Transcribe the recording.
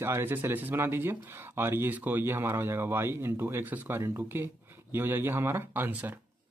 RHS LHS बना दीजिए और ये इसको ये हमारा हो जाएगा y into x square into k, ये हो जाएगी हमारा आंसर।